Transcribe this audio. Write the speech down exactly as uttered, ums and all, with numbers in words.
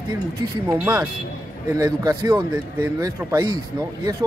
Muchísimo más en la educación de, de nuestro país, ¿no? Y eso.